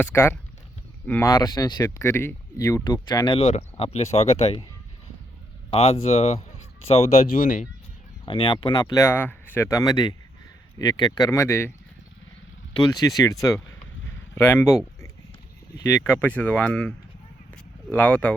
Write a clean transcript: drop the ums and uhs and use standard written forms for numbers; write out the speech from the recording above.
नमस्कार, महाराष्ट्रीयन शेतकरी यूट्यूब चॅनलवर आपले स्वागत आहे. आज 14 जून आहे आणि आपण आपल्या शेतामध्ये 1 एकरमध्ये तुलसी सीडचं रॅम्बो हे कपाशीचं वाण लावत आहोत.